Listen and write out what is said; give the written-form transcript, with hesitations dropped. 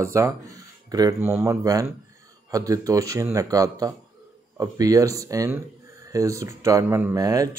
A great moment when Hidetoshi Nakata appears in his retirement match.